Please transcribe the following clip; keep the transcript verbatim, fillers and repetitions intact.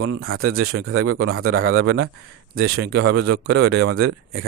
কোন হাতের যে সংখ্যা থাকবে কোনো হাতে রাখা যাবে না, যে সংখ্যা হবে যোগ করে ওইটাই আমাদের এখানে।